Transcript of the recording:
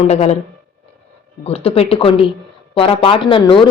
ఉండగలరు. గుర్తుపెట్టుకోండి, పొరపాటున నోరు